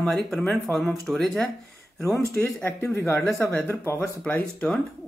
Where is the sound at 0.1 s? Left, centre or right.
Centre.